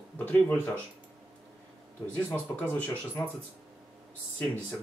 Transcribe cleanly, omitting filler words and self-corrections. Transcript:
Батарея вольтаж. То есть здесь у нас показывает сейчас 1670.